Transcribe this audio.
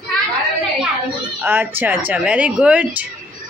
अच्छा, very good.